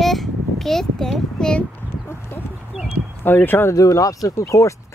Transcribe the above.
Oh, you're trying to do an obstacle course?